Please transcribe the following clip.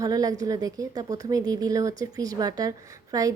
ভালো লাগছিল দেখে। তা প্রথমেই দিয়ে দিল হচ্ছে fish butter fry.